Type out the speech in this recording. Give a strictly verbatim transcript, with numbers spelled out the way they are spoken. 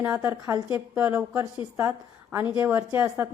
ना तर खालचे लवकर शिजतात आणि जे वरचे असतात.